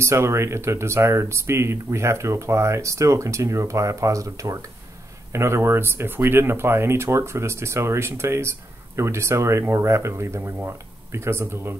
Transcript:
Decelerate at the desired speed, we have to still continue to apply a positive torque. In other words, if we didn't apply any torque for this deceleration phase, it would decelerate more rapidly than we want because of the low